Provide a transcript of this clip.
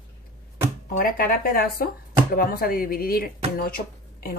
Ahora cada pedazo lo vamos a dividir en ocho.